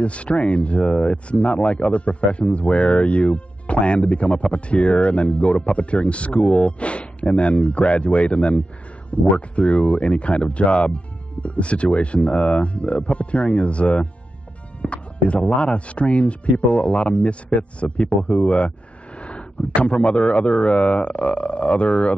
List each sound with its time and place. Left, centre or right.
0.0 s a man's voice: left